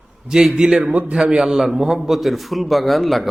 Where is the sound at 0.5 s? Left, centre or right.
Centre.